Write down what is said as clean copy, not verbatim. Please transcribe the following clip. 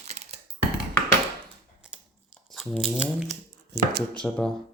Tniemy i tu trzeba.